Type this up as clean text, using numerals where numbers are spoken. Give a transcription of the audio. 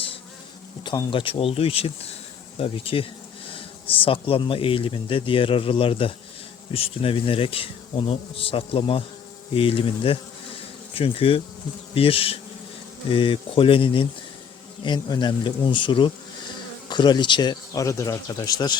Utangaç olduğu için tabii ki saklanma eğiliminde, diğer arılar da üstüne binerek onu saklama eğiliminde. Çünkü bir koloninin en önemli unsuru kraliçe arıdır arkadaşlar.